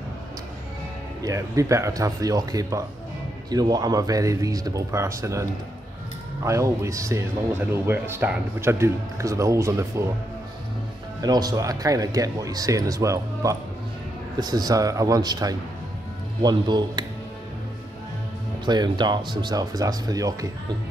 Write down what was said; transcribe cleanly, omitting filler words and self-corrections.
Yeah, it'd be better to have the oche, but you know what, I'm a very reasonable person, and I always say as long as I know where to stand, which I do because of the holes on the floor. And also, I kind of get what he's saying as well, but this is a lunchtime. One bloke playing darts himself has asked for the oche.